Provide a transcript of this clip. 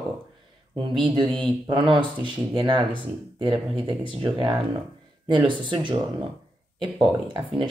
Un video di pronostici, di analisi delle partite che si giocheranno nello stesso giorno e poi a fine.